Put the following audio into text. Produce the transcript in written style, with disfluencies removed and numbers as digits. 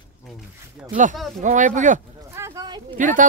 ल गाउँ आइपुग्यो। फेरि।